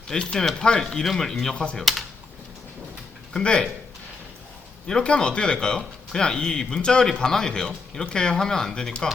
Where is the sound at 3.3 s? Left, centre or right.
Centre.